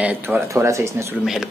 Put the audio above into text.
थोड़ा थोड़ा सा इसने शुरू में हेल्प।